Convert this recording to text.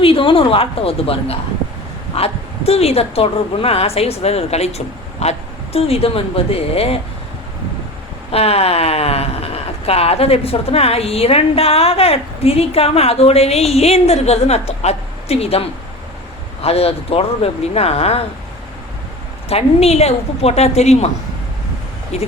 அத்துவிதம்னு ஒரு வார்த்தை வந்து பாருங்க. அத்துவித தொடர்புனா சைவ சித்தாந்தத்தில் ஒரு கலைச்சொல். அத்துவிதம் என்பது அதாவது எப்படி சொல்கிறதுனா, இரண்டாக பிரிக்காமல் அதோடவே ஏந்திருக்கிறதுன்னு அர்த்தம். அத்துவிதம். அது தொடர்பு எப்படின்னா, தண்ணியில் உப்பு போட்டால் தெரியுமா? இது.